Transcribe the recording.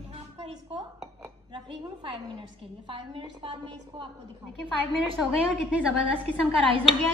ढाँप कर इसको रख रही हूँ 5 मिनट्स के लिए। 5 मिनट्स बाद मैं इसको आपको दिखाऊँ। देखिए 5 मिनट्स हो गए और कितनी ज़बरदस्त किस्म का राइस हो गया।